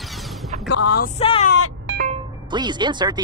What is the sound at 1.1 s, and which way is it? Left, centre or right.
Speech, left.